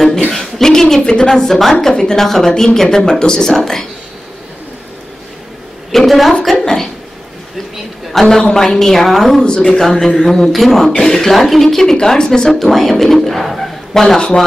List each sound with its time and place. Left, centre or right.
0.3 s a woman's voice: centre
5.9 s a woman's voice: centre
6.5 s a sound: centre
8.1 s a sound: centre
8.4 s speech: centre
9.4 s speech: centre
14.0 s speech: centre